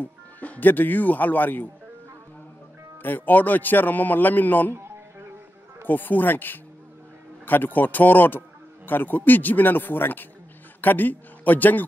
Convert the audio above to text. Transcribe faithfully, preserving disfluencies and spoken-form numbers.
Guedde yu halwar yu. Eyyi, oɗo ceerno Mamadou Lamine noon ko Fuutanke, kadi ko torodo, kadi ko ɓi jibinande Fuutanke, kadi o janggi.